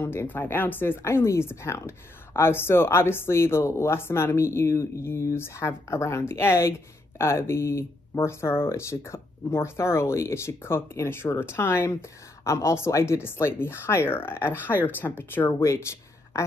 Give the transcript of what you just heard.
And 5 ounces. I only used a pound. So obviously the less amount of meat you use have around the egg, the more thoroughly it should cook in a shorter time. Also, I did it slightly higher, at a higher temperature, which I